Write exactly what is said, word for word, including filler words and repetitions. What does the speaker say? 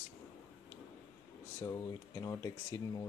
So it cannot exceed more.